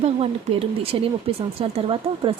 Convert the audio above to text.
భగవానుడి పేరుంది. శని 30 సంవత్సరాల తర్వాత.